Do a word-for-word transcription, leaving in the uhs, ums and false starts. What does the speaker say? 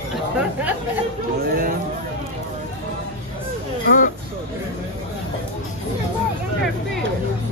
Oh, yeah. Uh.